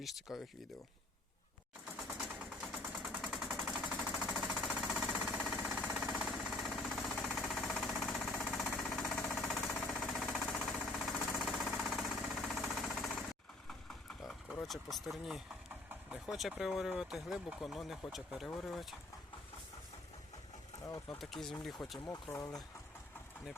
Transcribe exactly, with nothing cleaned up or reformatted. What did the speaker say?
Більш цікавих відео. Так, коротше, по стерні не хоче приорювати глибоко, але не хоче переорювати. А от на такій землі хоч і мокро, але не